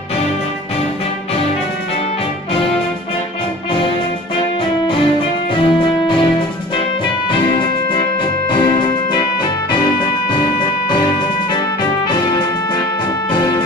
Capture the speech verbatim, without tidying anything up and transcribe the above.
(no speech)